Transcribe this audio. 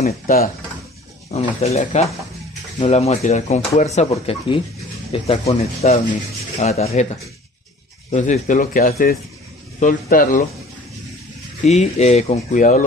Conectada. Vamos a mostrarle acá. No la vamos a tirar con fuerza porque aquí está conectado, miren, a la tarjeta. Entonces usted lo que hace es soltarlo y con cuidado.